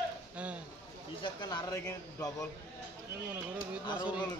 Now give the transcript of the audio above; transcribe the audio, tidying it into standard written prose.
হ্যাঁ। পিস এক্কান আর এখানে ডবল। মনে করো রুই মাছ।